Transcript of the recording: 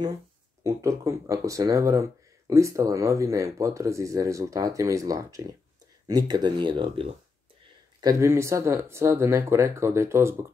Utorkom, ako se ne varam, listala novine u potrazi za rezultatima izvlačenja. Nikada nije dobila. Kad bi mi sada neko rekao da je to zbog